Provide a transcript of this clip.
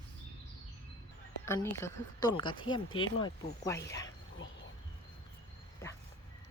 อันนี้ก็คือต้นกระเทียมที่เด็กน้อยปลูกไว้ค่ะ นี่จ้ะ